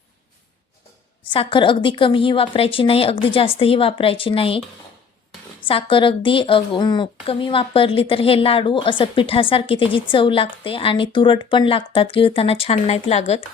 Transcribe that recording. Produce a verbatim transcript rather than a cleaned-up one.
साखर अगदी कमीही वापरायची नाही, अगदी जास्तही वापरायची नाही. साखर अगदी कमी वापरली तर हे लाडू असं पिठासारखी त्याची चव लागते आणि तुरट पण लागतात, गिळताना छान नाहीत लागत.